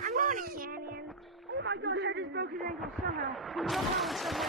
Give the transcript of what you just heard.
I'm going to Canyon. Oh my gosh, I just broke his ankle somehow.